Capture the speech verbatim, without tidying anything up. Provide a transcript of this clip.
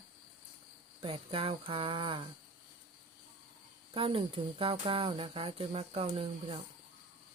แปดเก้าค่ะ เก้าหนึ่งถึงเก้าเก้านะคะจะมาเก้าหนึ่งพี่น้อง